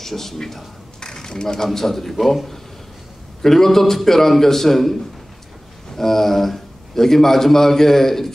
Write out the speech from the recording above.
주셨습니다. 정말 감사드리고, 그리고 또 특별한 것은 여기 마지막에.